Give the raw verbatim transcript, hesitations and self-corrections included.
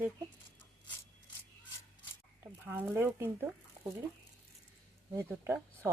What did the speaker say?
দেখুন, এটা ভাঙলেও কিন্তু খুবই ভেতরটা।